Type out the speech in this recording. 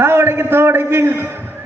உடைக்கு தோடைக்கு.